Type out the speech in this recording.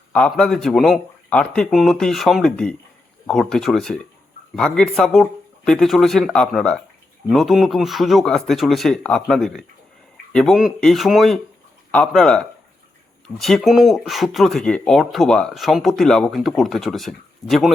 আপনাদের জীবনেও আর্থিক উন্নতি, সমৃদ্ধি ঘটতে চলেছে। ভাগ্যের সাপোর্ট পেতে চলেছেন আপনারা। নতুন নতুন সুযোগ আসতে চলেছে আপনাদের এবং এই সময় আপনারা যে কোনো সূত্র থেকে অর্থ বা সম্পত্তি লাভও কিন্তু করতে চলেছেন। যে কোনো।